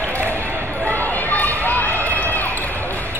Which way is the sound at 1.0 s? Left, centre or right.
Left.